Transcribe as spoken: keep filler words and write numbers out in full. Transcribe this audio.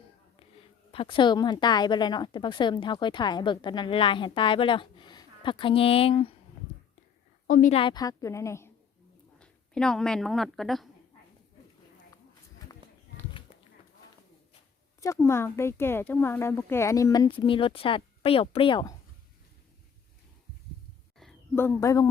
ผักเสริมหันตายไปเลยเนาะแต่ผักเสริมที่เราเคยถ่ายเบิกตอนนั้นลายหันตายไปแล้ว ผักขะแยง โอ้มีลายผักอยู่นะนี่ พี่น้องแม่นมังหนอดก็เด้อ จักหมากได้แก่จักหมากได้บ่แก่อันนี้มันจะมีรสชาติเปรี้ยวเปรี้ยว เบิ่งไปเบิ่ง